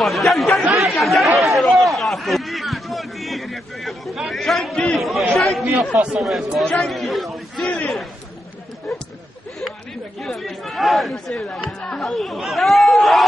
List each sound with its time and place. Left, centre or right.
0.0 s chatter: centre
5.9 s speech: centre
6.6 s speech: centre
6.9 s a man's voice: centre
7.6 s a sound: centre
10.2 s speech: centre